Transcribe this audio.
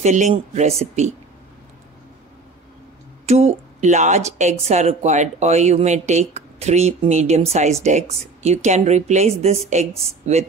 Filling recipe. 2 large eggs are required, or you may take 3 medium-sized eggs. You can replace these eggs with